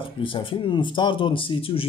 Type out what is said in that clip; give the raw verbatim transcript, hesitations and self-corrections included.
Plus l'infini. نفترضوا نسيتو.